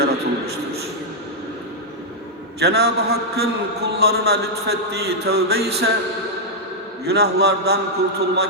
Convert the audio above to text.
Yaratılmıştır. Cenab-ı Hakk'ın kullarına lütfettiği tövbe ise günahlardan kurtulmak.